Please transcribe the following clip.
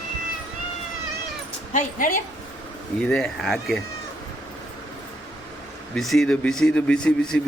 High ನಡಿಯ. ಇದೆ ಹಾಕೆ. ಬಿಸಿದು ಬಿಸಿದು ಬಿಸಿ ಬಿಸಿ.